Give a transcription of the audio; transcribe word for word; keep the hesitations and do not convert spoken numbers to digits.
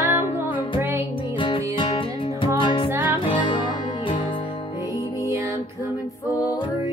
I'm gonna break me a million hearts. I'm head on heels, baby, I'm coming for.